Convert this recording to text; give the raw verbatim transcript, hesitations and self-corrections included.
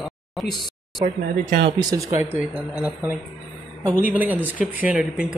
Please support my other channel. Please subscribe to it, and I left the link. I will leave a link in the description or the pinned